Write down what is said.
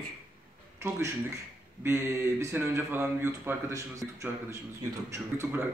Çok düşündük. Bir sene önce falan bir YouTube arkadaşımız, YouTube'cu arkadaşımız, YouTube'cu, YouTuber.